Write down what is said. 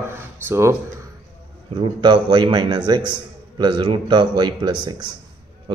So root of y minus x plus root of y plus x.